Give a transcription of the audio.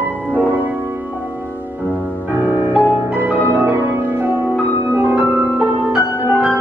(no speech)